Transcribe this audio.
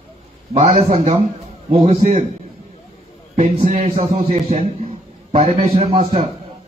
Balasangham Muhsir, pensioners association Parameswaran master.